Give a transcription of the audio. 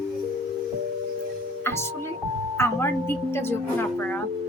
আসলে আমার দিকটা যখন আপনারা